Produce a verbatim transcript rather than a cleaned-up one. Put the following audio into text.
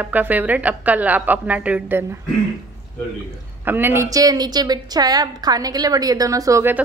आपका फेवरेट। अब कल आप अपना ट्रीट देना। चल ठीक है। हमने नीचे नीचे बिछाया खाने के लिए, बट ये दोनों सो गए तो।